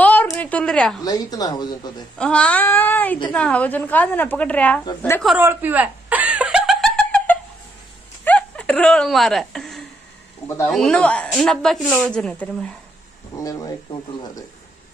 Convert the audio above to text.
और नहीं तुल रहा। नहीं, इतना है वजन तो देख। हाँ, इतना है वजन, कहाँ से ना पकड़ रहा। देखो रोल पीवे, रोल मारा। बताओ। 90 किलो वजन है तेरे में। मेरे में 1 क्विंटल है देख।